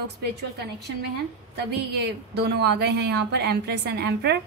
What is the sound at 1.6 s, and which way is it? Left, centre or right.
Speech, right.